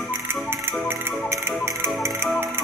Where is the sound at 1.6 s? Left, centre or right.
Right.